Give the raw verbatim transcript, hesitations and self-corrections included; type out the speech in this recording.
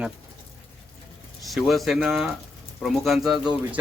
शिवसेना प्रमुखांचा जो विचार.